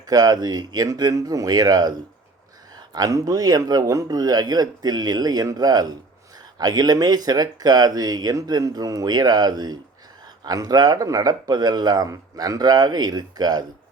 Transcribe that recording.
சிறக்காது, என்றென்றும் உயராது. அன்பு என்ற ஒன்று அகிலத்தில் இல்லை என்றால் அகிலமே சிறக்காது, என்றென்றும் உயராது. அன்றாடம் நடப்பதெல்லாம் நன்றாக இருக்காது.